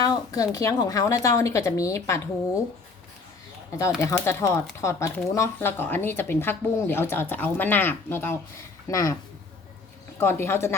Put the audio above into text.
เครื่องเคียงของเฮานะเจ้า นี่ก็จะมีปลาทูนะเจ้า เดี๋ยวเฮาจะทอดปลาทูเนาะ แล้วก็อันนี้จะเป๋นผักบุ้ง เดี๋ยวเฮาจะเอามานาบนะเจ้า นาบ ก่อนตี้เฮาจะน